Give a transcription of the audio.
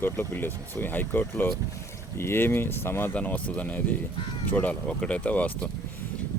హైకోర్టులో పిల్లేసింది. సో ఈ హైకోర్టులో ఏమి సమాధానం వస్తుంది అనేది చూడాలి. ఒకటైతే వాస్తవం.